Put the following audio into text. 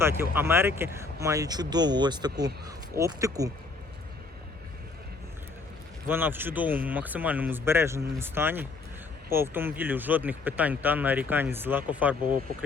Штатів Америки, має чудову ось таку оптику. Вона в чудовому максимальному збереженому стані. По автомобілю жодних питань та нарікань з лакофарбового покриття.